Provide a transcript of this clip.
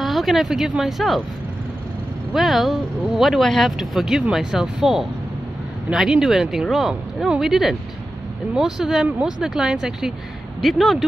How can I forgive myself? Well, what do I have to forgive myself for? You know, I didn't do anything wrong. No, we didn't. And most of the clients actually did not do